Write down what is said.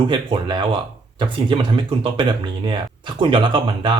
รู้เหตุผลแล้วอ่ะกับสิ่งที่มันทำให้คุณต้องเป็นแบบนี้เนี่ย ถ้าคุณยอมรับกับมันได้